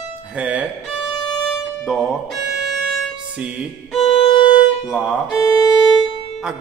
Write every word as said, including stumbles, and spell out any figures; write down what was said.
Ré, Dó, Si, Lá.